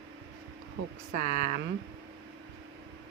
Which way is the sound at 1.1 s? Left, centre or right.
Right.